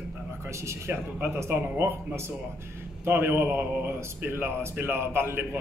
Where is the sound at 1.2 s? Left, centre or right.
Right.